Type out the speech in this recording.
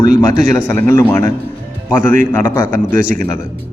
മറ്റു ചില സ്ഥലങ്ങളിലുമാണ് പദ്ധതി നടപ്പാക്കാൻ ഉദ്ദേശിക്കുന്നത്.